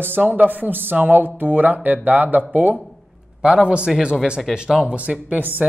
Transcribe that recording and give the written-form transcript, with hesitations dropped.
Da função altura é dada por... Para você resolver essa questão, você percebe.